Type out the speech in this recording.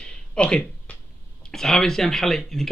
Okay, saxaabay, si aan xalay idinka.